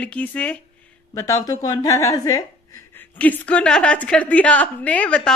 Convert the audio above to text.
लड़की से। बताओ तो कौन नाराज है, किसको नाराज कर दिया आपने, बताओ।